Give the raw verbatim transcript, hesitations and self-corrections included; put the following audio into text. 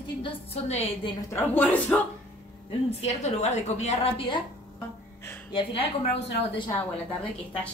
Distintos son de, de nuestro almuerzo, de un cierto lugar de comida rápida. Y al final compramos una botella de agua a la tarde que está.